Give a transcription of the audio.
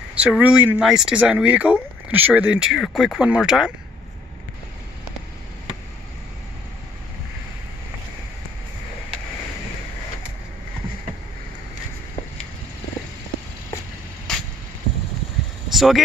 So really nice design vehicle. I'm going to show you the interior quick one more time. So again,